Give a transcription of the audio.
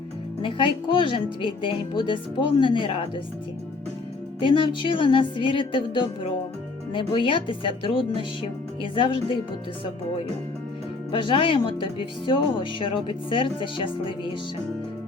Нехай кожен твій день буде сповнений радості. Ти навчила нас вірити в добро, не боятися труднощів і завжди бути собою. Бажаємо тобі всього, що робить серце щасливішим.